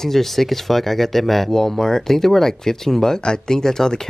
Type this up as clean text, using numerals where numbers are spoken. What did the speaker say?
Things are sick as fuck. I got them at Walmart. I think they were like 15 bucks. I think that's all the